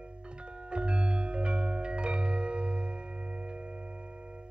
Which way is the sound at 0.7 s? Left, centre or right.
Right.